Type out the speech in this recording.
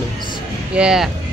Yeah.